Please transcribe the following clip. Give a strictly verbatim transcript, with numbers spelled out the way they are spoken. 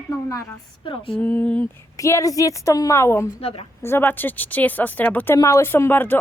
Jedną naraz, proszę. Mm, Pierw zjedz tą małą. Dobra. Zobaczyć, czy jest ostra, bo te małe są bardzo.